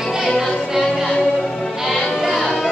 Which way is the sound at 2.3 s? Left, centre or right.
Centre.